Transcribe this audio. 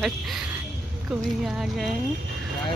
कोई आ गए हैं।